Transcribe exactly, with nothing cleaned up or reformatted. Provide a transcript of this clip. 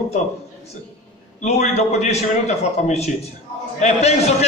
Lui dopo dieci minuti ha fatto amicizia. E penso che